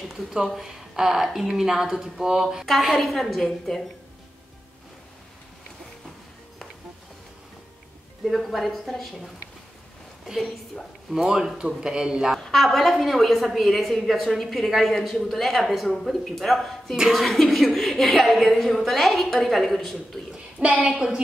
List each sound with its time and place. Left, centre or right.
0.1 s a woman's voice: centre
8.4 s a woman's voice: centre
10.3 s speech: centre
12.4 s a woman's voice: centre
20.6 s a woman's voice: right